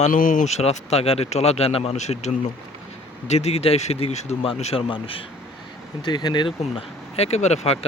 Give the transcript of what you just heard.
মানুষ, রাস্তাঘাটে চলা যায় না মানুষের জন্য, যেদিকে যায় সেদিকে শুধু মানুষ আর মানুষ। কিন্তু এখানে এরকম না, একেবারে ফাঁকা।